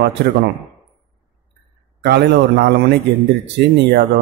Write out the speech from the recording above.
வச்சுருக்கணும். காலையில் ஒரு 4 மணிக்கு எந்திரிச்சு நீங்கள் அதை